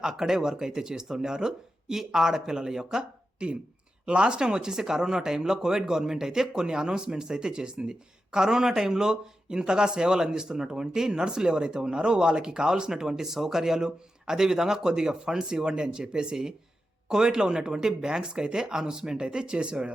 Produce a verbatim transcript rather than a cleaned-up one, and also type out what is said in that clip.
అక్కడే వర్క్ అయితే చేస్తుండేవారు ఈ ఆడపిల్లల యొక్క team. Last time వచ్చేసి కరోనా టైంలో కువైట్ గవర్నమెంట్ అయితే కొన్ని అనౌన్స్మెంట్స్ అయితే చేసింది. కరోనా టైంలో ఇంతగా సేవలు అందిస్తున్నటువంటి నర్సులు ఎవరైతే ఉన్నారో వాళ్ళకి కావాల్సినటువంటి సౌకర్యాలు, అదేవిధంగా కొద్దిగా ఫండ్స్ ఇవ్వండి అని చెప్పేసి కువైట్లో ఉన్నటువంటి బ్యాంక్స్కి అయితే అనౌన్స్మెంట్ అయితే చేసేవారు.